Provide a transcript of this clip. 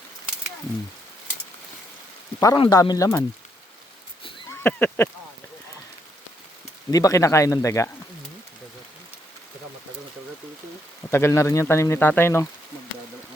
Parang ang daming laman. Hindi ba kinakain ng daga? Saka matagal na talaga ito. Matagal na rin yung tanim ni tatay, no? Magdadala.